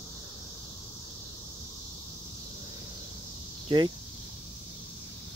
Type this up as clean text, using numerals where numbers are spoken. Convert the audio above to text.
Jake.